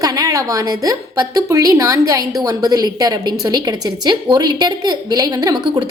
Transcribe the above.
கன அளவானது 10.459 லிட்டர் அப்படின்னு சொல்லி கிடைச்சிருச்சு. ஒரு லிட்டருக்கு விலை வந்து நமக்கு கொடுத்து.